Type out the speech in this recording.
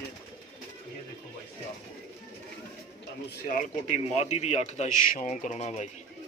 ये देखो भाई सियालकोटी, तुहानू सियालकोटी मादी दी अख दा शौक कराउणा भाई।